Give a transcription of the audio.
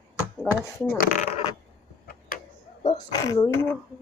Agora final. Los.